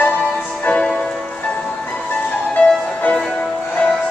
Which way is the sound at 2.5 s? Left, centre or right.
Left.